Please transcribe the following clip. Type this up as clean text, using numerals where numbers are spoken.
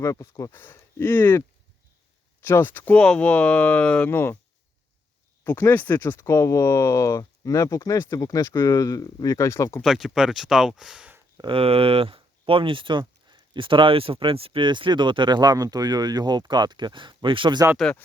Випуску. І частково, ну, по книжці, частково не по книжці, бо книжку, яка йшла в комплекті, перечитав повністю. І стараюся, в принципі, слідувати регламенту його обкатки. Бо якщо взяти.